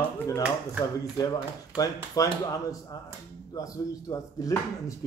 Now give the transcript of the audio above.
Genau, das war wirklich sehr beeindruckend. Vor allem du armes, du hast gelitten, nicht.